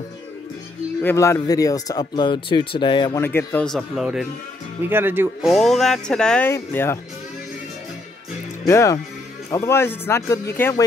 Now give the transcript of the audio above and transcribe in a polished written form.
We have a lot of videos to upload too today. I want to get those uploaded. We got to do all that today? Yeah. Yeah. Otherwise, it's not good. You can't wait.